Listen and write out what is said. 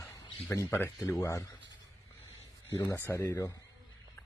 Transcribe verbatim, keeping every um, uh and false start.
Vení para este lugar. Era un azarero.